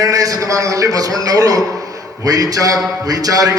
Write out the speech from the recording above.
12ನೇ ಶತಮಾನದಲ್ಲಿ ಬಸವಣ್ಣವರು ವೈಚಾರಿಕ.